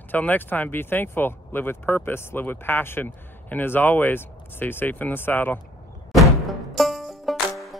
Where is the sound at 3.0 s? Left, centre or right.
Left.